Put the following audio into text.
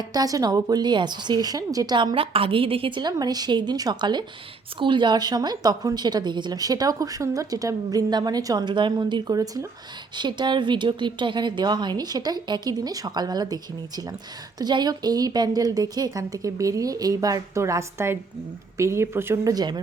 একটা আছে নবপল্লী অ্যাসোসিয়েশন, যেটা আমরা আগেই দেখেছিলাম, মানে সেই দিন সকালে স্কুল যাওয়ার সময় তখন সেটা দেখেছিলাম। সেটাও খুব সুন্দর, যেটা বৃন্দাবনে চন্দ্রোদয় মন্দির করেছিল। সেটার ভিডিও ক্লিপটা এখানে দেওয়া হয়নি, সেটা একই দিনে সকালবেলা দেখে নিয়েছিলাম। তো যাই হোক, এই প্যান্ডেল দেখে এখান থেকে বেরিয়ে এইবার তো রাস্তায় বেরিয়ে প্রচণ্ড জ্যামের।